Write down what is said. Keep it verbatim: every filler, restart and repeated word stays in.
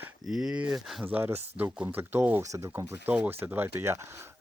І зараз докомплектовувався, докомплектовувався. Давайте я.